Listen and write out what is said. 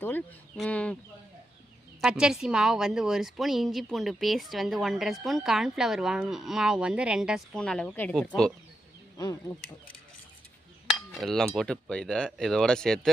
தூள், பச்சரிசி மாவு வந்து 1 ஸ்பூன், இஞ்சி பூண்டு பேஸ்ட் வந்து 1.5 ஸ்பூன், கார்ன்ஃப்ளவர் மாவு வந்து 2.5 ஸ்பூன் அளவுக்கு எடுத்துருக்கோம். உப்பு எல்லாம் போட்டு இப்போ இதோட சேர்த்து.